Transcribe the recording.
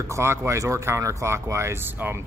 Clockwise or counterclockwise.